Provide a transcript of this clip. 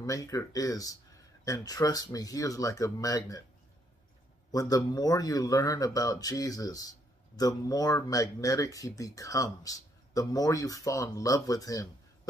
Maker is. And trust me, he is like a magnet. When the more you learn about Jesus, the more magnetic he becomes. The more you fall in love with him.